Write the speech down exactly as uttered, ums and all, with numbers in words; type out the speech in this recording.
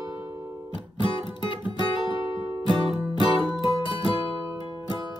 (no speech)